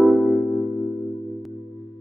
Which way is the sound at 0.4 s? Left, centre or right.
Centre.